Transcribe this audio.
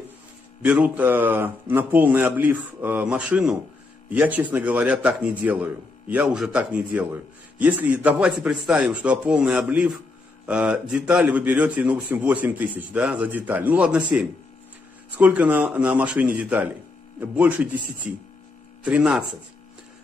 Берут на полный облив машину, я, честно говоря, так не делаю. Я уже так не делаю. Если, давайте представим, что полный облив детали вы берете, ну, допустим, 8 тысяч, да, за деталь. Ну, ладно, 7. Сколько на машине деталей? Больше 10. 13.